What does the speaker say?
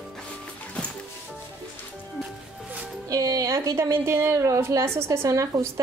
Aquí también tiene los lazos que son ajustables.